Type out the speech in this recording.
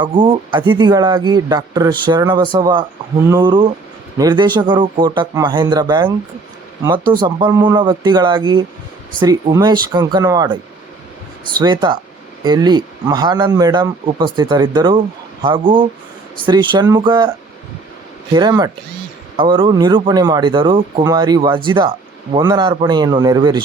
ಹಾಗೂ ಅತಿಥಿಗಳಾಗಿ ಡಾಕ್ಟರ್ ಶರಣಬಸವ ಹುನ್ನೂರು, ನಿರ್ದೇಶಕರು, ಕೋಟಕ್ ಮಹೀಂದ್ರ ಬ್ಯಾಂಕ್ ಮತ್ತು ಸಂಪನ್ಮೂಲ ವ್ಯಕ್ತಿಗಳಾಗಿ ಶ್ರೀ ಉಮೇಶ್ ಕಂಕನವಾಡಿ, ಶ್ವೇತಾ ಎಲ್ಲಿ ಮಹಾನಂದ್ ಮೇಡಮ್ ಉಪಸ್ಥಿತರಿದ್ದರು. ಹಾಗೂ ಶ್ರೀ ಷಣ್ಮುಖ ಹಿರೇಮಠ್ ಅವರು ನಿರೂಪಣೆ ಮಾಡಿದರು. ಕುಮಾರಿ ವಾಜಿದಾ ವಂದನಾರ್ಪಣೆಯನ್ನು ನೆರವೇರಿಸಿದರು.